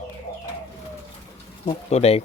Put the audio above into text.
นกตัวใด